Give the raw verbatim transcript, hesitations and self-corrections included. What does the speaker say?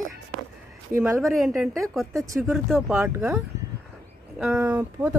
ఈ మల్బరీ ఏంటంటే కొత్త చిగురుతో పాటుగా పూత.